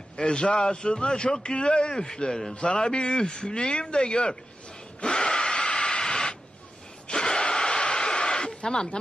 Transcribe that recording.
Esasında çok güzel üflerim. Sana bir üfleyeyim de gör. Tamam.